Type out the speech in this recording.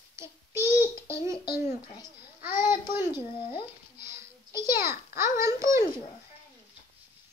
To speak in English. Alle bonjour. Yeah, alle bonjour.